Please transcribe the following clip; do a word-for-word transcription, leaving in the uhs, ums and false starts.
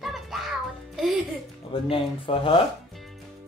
Dumb it down. Of a name for her.